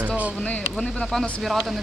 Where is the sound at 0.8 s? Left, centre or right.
Centre.